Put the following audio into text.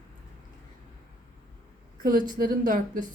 Kılıçların dörtlüsü.